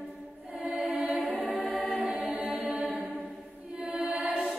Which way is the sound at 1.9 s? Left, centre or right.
Right.